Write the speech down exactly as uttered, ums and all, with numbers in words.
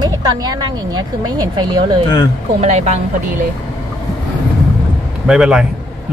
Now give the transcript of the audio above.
ไม่ตอนนี้นั่งอย่างเงี้ยคือไม่เห็นไฟเลี้ยวเลย อืม พวงมาลัยบังพอดีเลย ไม่เป็นไร